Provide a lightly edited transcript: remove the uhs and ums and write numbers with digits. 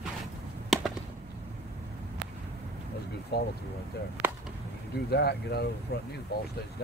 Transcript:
That's a good follow through right there. When you do that, get out over the front knee, the ball stays down.